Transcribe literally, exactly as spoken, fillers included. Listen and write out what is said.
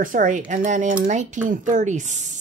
Sorry, and then in nineteen thirty-six,